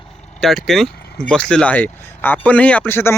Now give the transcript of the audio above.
त्या ठिकाणी बसलेला आहे. आपणही आपल्या शेतामध्ये.